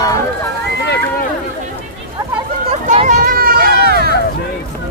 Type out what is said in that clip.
잘생겼어요.